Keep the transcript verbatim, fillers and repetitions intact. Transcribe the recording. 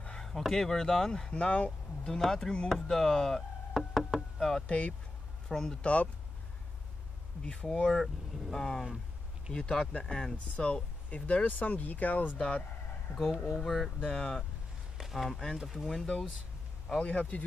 Okay, we're done. Now, do not remove the uh, tape from the top before um, you tuck the ends. So if there is some decals that go over the um, end of the windows, all you have to do